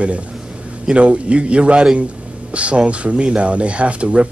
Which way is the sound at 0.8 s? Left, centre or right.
Right.